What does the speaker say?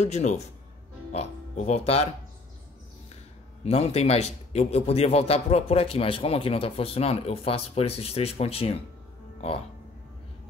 Tudo de novo. Ó, vou voltar. Não tem mais. Eu poderia voltar por aqui, mas como aqui não tá funcionando, eu faço por esses três pontinhos. Ó.